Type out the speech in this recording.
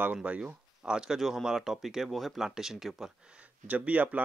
बागवान भाइयों, आज का जो हमारा टॉपिक है वो है प्लांटेशन के ऊपर। जब भी आप प्लांट